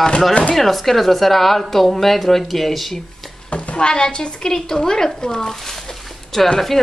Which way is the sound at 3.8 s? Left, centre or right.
Left.